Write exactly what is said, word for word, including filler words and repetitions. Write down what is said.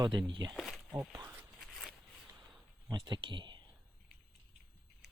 Один є. Оп. Ось такий.